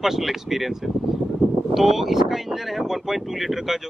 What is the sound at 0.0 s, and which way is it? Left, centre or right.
Speech, centre.